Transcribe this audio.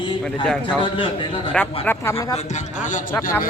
ไม่ได้จ้างเขา ชนะเลิศในระดับ รับทำไหมครับ เดินทางต่อยอดสุด รับทำ